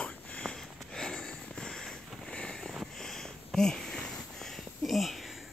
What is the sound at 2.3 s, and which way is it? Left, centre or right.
Vehicle, left.